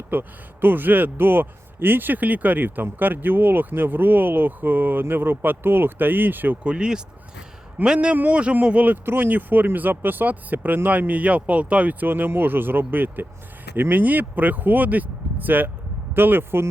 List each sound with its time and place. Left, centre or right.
0.1 s speech: right
6.7 s speech: right
7.9 s speech: right
9.0 s speech: right
9.3 s speech: right